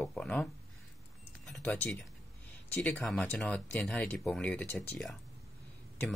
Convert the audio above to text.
ပေါ့နော်။အဲ့တော့သွားကြည့်တယ်။ကြည့်တဲ့ခါမှာကျွန်တော်တင်ထားတဲ့ဒီပုံလေးကိုတစ်ချက်ကြည့်အောင်။ဒီ